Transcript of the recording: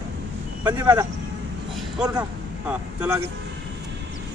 पंजे पैदा और उठा, हाँ चल आगे।